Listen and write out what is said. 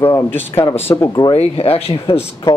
Just kind of a simple gray. Actually, it was called